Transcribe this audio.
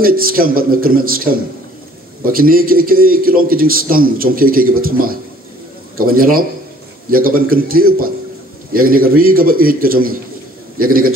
Ngeit skhem bad nga kyrmen skhem ba kine kiei kiei ki long ki jingsdang jong kiei kiei kiba thymmai, kaban ïarap ïa kaban kyntiew pat ïa kane ka ri kaba ïeit ka jong ngi, ïa kane ka.